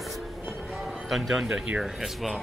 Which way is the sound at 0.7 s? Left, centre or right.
Centre.